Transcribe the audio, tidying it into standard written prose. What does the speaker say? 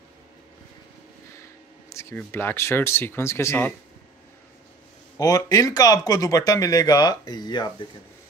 इसकी भी black shirt sequence के साथ। और इनका आपको दुपट्टा मिलेगा, ये आप देखें।